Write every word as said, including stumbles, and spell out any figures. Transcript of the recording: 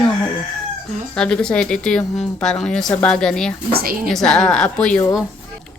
Oo. Sabi ko sa'yo, ito yung parang yung sa baga niya. Yung sa init. Yung sa ah, apoy, oo.